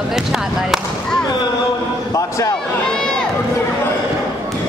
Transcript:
Good shot, buddy. Box out.